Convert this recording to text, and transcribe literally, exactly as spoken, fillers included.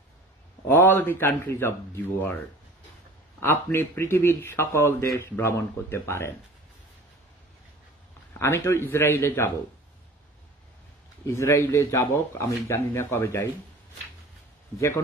All the countries of the world. আপনি পৃথিবীর সকল দেশ ভ্রমণ করতে পারেন। আমি তো ইসরায়েলে যাব, ইসরায়েলে যাব, আমি জানি না কবে যাই, যে কোনো।